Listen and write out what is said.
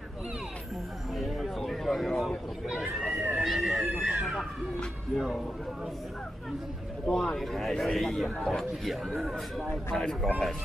Näissä ei ole pakkia näissä kahdessa.